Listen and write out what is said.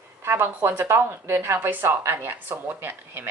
ถ้าบางคนจะต้องเดินทางไปสอบอันเนี้ยสมมติเนี่ยเห็นไหม